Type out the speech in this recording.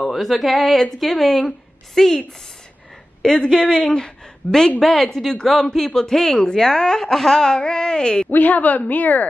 Okay? It's giving seats. It's giving big bed to do grown people things, yeah? All right. We have a mirror.